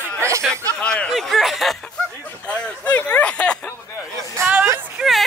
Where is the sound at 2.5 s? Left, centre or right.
Centre.